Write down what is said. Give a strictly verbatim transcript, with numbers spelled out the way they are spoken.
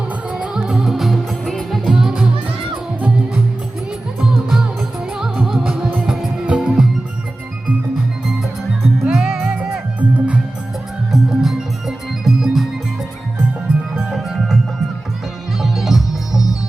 एक.